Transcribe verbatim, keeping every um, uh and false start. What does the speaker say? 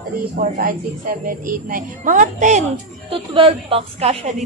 three, four, five, six, seven, eight, nine. Mga ten to twelve packs kasya dito.